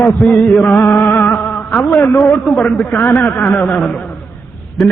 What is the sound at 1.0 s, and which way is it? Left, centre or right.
Music, left.